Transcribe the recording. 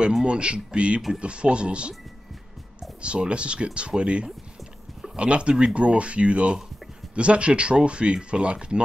Where Munch should be with the Fuzzles. So let's just get 20. I'm gonna have to regrow a few though. There's actually a trophy for like